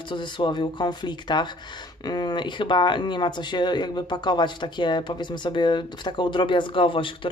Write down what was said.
W cudzysłowie, konfliktach i chyba nie ma co się jakby pakować w takie, powiedzmy sobie, w taką drobiazgowość, która